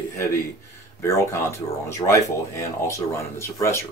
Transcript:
Heavy barrel contour on his rifle and also running the suppressor.